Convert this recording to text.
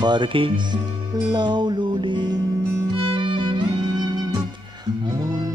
Pargis laululind. Mul.